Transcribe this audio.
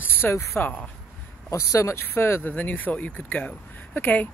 So far, or so much further than you thought you could go. Okay.